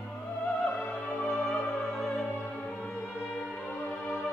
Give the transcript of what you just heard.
(no speech)